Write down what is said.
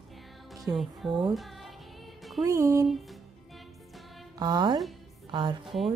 Q for queen. R, R for